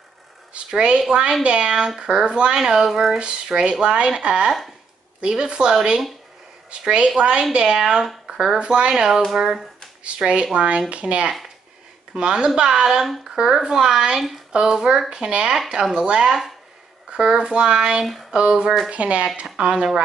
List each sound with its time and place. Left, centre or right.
0.7 s a woman's voice: centre
3.2 s a woman's voice: centre
10.1 s a woman's voice: centre